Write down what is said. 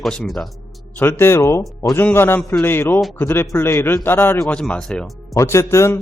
것입니다. 절대로 어중간한 플레이로 그들의 플레이를 따라하려고 하지 마세요. 어쨌든.